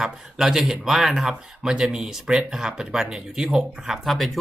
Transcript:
เราจะเห็นว่านะครับมันจะมี spread นะครับปัจจุบันเนี่ยอยู่ที่ 6 นะครับถ้าเป็นช่วง